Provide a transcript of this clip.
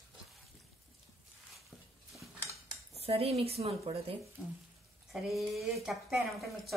ಸರಿ ಮಿಕ್ಸ್ ಮಲ್ಪೊಡದೆ. ಸರಿ ಚಪ್ಪೆ ನಮಟ ಮಿಕ್ಸ್.